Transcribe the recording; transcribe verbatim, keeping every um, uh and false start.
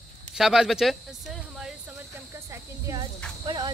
शाबाश बच्चे। सर, हमारे समर कैंप का सेकंड डे आज और आज।